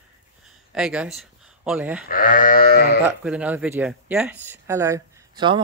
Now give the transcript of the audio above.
Hey guys, Ollie here. I'm back with another video. Yes, hello. So I'm